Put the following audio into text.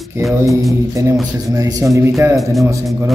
Que hoy tenemos, es una edición limitada, tenemos en color.